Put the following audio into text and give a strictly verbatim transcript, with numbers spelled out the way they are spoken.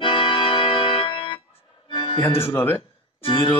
এখান থেকে শুরু হবে। চির।